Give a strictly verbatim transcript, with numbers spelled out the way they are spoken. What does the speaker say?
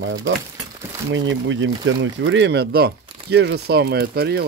Да? Мы не будем тянуть время, да, те же самые тарелочки.